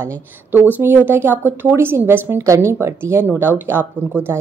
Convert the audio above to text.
लें। तो उसमें ये होता है कि आपको थोड़ी सी इन्वेस्टमेंट करनी पड़ती है, नो डाउट कि आप उनको।